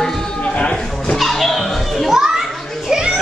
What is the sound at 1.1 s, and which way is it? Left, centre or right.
Children playing, centre.